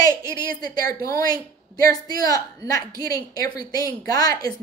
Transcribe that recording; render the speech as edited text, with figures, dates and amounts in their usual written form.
It is that they're doing, they're still not getting everything. God is